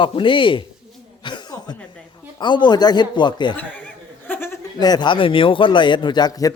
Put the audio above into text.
กพุ่นนี่ เห็ดปวกเป็นแบบใดพ่อ เอ้าบ่รู้จักเห็ดปวกติแน่ถามไอ้หมิวคนร้อยเอ็ดรู้จักเห็ด